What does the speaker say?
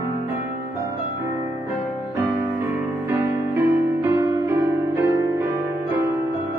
(no speech)